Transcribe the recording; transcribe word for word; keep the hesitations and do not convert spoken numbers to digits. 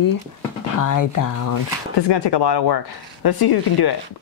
Tie down. This is gonna take a lot of work. Let's see who can do it.